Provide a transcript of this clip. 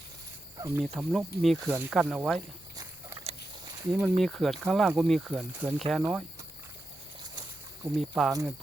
มันมีทำนบมีเขื่อนกั้นเอาไว้ นี่มันมีเขื่อนข้างล่างก็มีเขื่อนเขื่อนแคน้อย ก็มีปลาเหมือนกัน